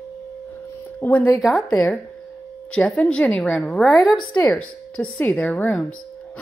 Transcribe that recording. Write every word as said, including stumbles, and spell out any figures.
When they got there, Jeff and Jenny ran right upstairs to see their rooms.